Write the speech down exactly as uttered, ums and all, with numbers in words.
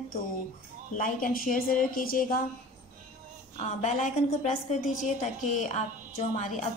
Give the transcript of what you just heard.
तो like and share ज़रूर कीजिएगा। बेल आइकन को प्रेस कर दीजिए ताकि आप जो हमारी।